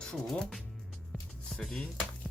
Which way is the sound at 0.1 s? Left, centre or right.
Centre.